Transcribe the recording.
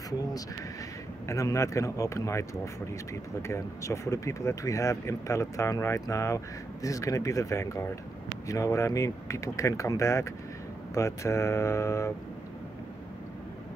Fools, and I'm not gonna open my door for these people again. So for the people that we have in Pallet Town right now, this is gonna be the vanguard. You know what I mean? People can come back, but.